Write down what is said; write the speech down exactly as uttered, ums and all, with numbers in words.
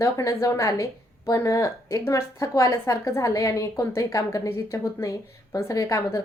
दवाखान्यात जाऊन आले, पण अं, एकदम असं थकवा आल्यासारखं झालंय आणि कोणतंही काम करण्याची इच्छा होत नाही. पण सगळे कामं तर.